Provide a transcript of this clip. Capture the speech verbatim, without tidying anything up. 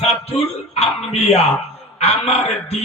ওয়ারাসাতুল আম্বিয়া। আমার।